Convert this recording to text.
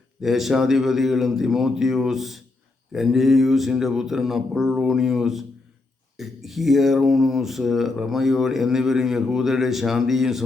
ദേശാധിപതികളും തിമോത്തിയോസ്, കന്റേയൂസിന്റെ പുത്രൻ അപ്പൊള്ളോണിയോസ്, ഹിയറോണൂസ്, റമയോൻ എന്നിവരും യഹൂദരുടെ ശാന്തിയും.